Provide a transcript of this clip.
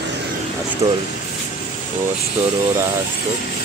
Store, वो store हो रहा है स्टोर।